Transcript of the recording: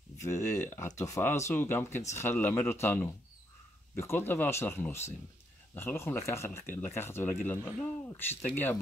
והתופעה הזו גם כן צריכה ללמד אותנו בכל דבר שאנחנו עושים. אנחנו לא יכולים לקחת ולהגיד לנו, לא, כשתגיע.